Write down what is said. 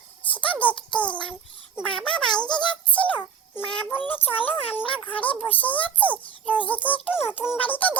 সেটা দেখতে এলাম। বাবা বাইরে যাচ্ছিল, মা বলল চলো আমরা ঘরে বসেই আছি, রোজিকে একটু নতুন বাড়িটা।